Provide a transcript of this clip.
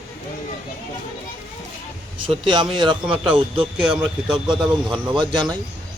সত্যি আমি এরকম একটা উদ্যোগকে আমরা কৃতজ্ঞতা এবং ধন্যবাদ জানাই।